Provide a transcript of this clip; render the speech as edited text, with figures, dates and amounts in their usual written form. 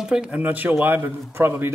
I'm not sure why, but probably.